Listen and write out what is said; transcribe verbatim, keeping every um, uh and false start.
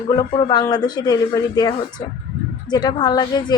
এগুলো পুরো বাংলাদেশে ডেলিভারি দেওয়া হচ্ছে। যেটা ভালো লাগে যে।